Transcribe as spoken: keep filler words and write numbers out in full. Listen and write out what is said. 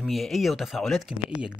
كيميائية وتفاعلات كيميائية.